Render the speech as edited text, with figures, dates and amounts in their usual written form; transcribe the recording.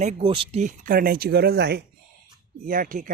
अनेक गोष्टी करण्याची गरज आहे या ठिकाणी.